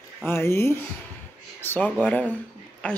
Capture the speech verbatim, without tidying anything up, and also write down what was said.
Aí, só agora.